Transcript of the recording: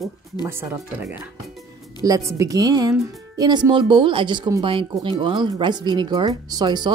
Masarap talaga. Let's begin! In a small bowl, I just combined cooking oil, rice vinegar, soy sauce,